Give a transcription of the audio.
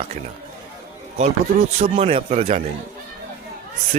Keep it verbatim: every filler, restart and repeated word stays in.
রাখে না। কল্পতরু উৎসব মানে আপনারা জানেন।